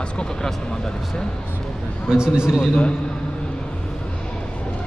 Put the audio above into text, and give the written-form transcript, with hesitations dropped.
А сколько красным отдали? Все? Бойцы на середину.